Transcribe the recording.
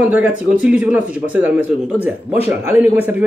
Ragazzi, consigli sui pronostici passate dal maestro 2.0. Buona alle noi come sempre.